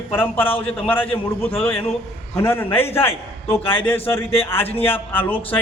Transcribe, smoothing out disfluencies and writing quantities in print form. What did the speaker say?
પરંપરાઓ છે, તમારા જે મૂળભૂત હતો એનું હનન નહીં થાય તો કાયદેસર રીતે આજની આ લોકશાહી.